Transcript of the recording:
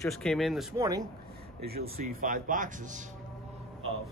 Just came in this morning, as you'll see, 5 boxes of